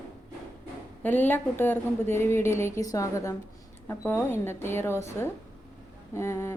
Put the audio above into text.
എല്ലാ കൂട്ടുകാർക്കും പുതിയൊരു വീഡിയോയിലേക്ക് സ്വാഗതം. അപ്പോൾ ഇന്നത്തെ ഈ റോസ്